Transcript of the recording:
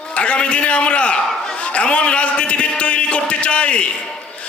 আগামী দিনে আমরা এমন রাজনীতিবিদ তৈরি করতে চাই।